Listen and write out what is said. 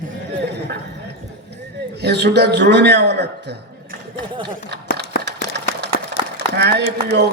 हे सुद्धा जुळून यावं लागतं. हा एक योग.